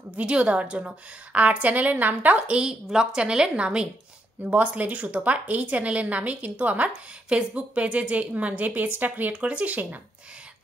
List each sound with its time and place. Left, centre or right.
0.1 s speech: right
7.2 s speech: right
9.3 s speech: right